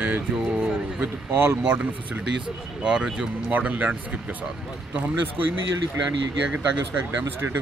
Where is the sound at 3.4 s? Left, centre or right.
Right.